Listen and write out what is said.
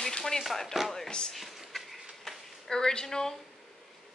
Be $25. Original.